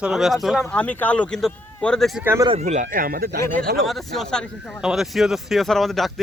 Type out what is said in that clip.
ব্যস্ত। আমি কালো, কিন্তু পরে দেখছি ক্যামেরা ঘোলা। আমাদের সিও স্যার আমাদের ডাকতে।